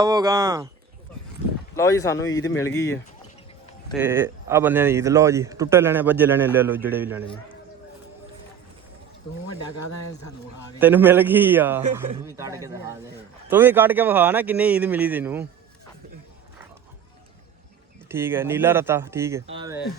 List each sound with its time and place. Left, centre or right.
0.0 s speech: centre
1.7 s speech: centre
3.9 s speech: centre
9.5 s speech: left
10.8 s speech: centre
18.1 s speech: centre